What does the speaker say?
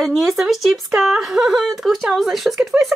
Nie jestem wścibska, tylko chciałam znać wszystkie twoje.